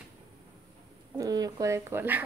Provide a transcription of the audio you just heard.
Un poco de cola.